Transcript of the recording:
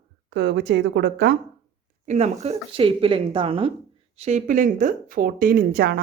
Cave ചെയ്ത് കൊടുക്കാം. ഇനി നമുക്ക് ഷേപ്പ് ലെങ്താണ്. ഷേപ്പ് ലെങ്ത് 14 ഇഞ്ചാണ്.